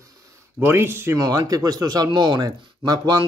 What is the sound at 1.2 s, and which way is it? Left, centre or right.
Speech, right.